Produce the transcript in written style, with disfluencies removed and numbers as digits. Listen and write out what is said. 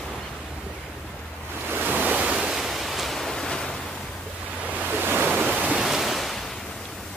(no speech)